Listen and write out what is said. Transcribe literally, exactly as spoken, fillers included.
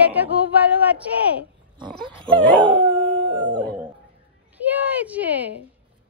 খুব ভালোবাসে। কি হয়েছে?